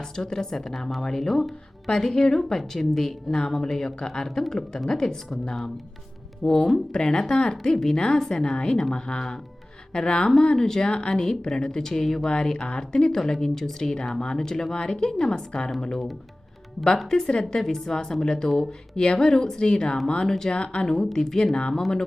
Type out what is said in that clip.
అష్టోత్తర శతనామావళిలో 17, 18 నామముల యొక్క అర్థం క్లుప్తంగా తెలుసుకుందాం. ఓం ప్రణతార్తి వినాశనాయ నమః. రామానుజ అని ప్రణుతి చేయు వారి ఆర్తిని తొలగించు శ్రీ రామానుజుల వారికి నమస్కారములు. భక్తి శ్రద్ధ విశ్వాసములతో ఎవరు శ్రీ రామానుజ అను దివ్య నామమును